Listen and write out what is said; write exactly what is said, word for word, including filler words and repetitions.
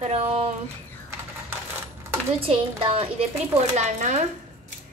அப்புறம் இது செயின் தான். இது எப்படி போடலான்னா